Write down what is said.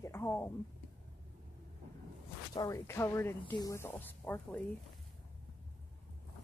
Get home. It's already covered in dew. It's all sparkly.